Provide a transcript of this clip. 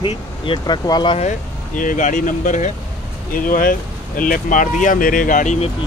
ये ट्रक वाला है, ये गाड़ी नंबर है, ये जो है लेफ्ट मार दिया मेरे गाड़ी में।